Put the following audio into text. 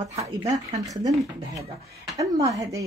واضحة، إذا حنخدم بهذا. اما هذا.